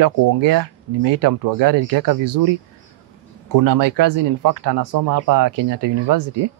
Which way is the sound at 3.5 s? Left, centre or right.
Right.